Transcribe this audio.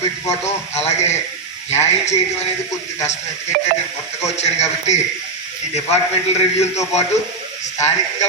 పెట్టుకోవటం, అలాగే న్యాయం చేయటం అనేది కొద్ది కష్టం. ఎందుకంటే నేను కొత్తగా వచ్చాను కాబట్టి ఈ డిపార్ట్మెంటల్ రివ్యూలతో పాటు స్థానికంగా.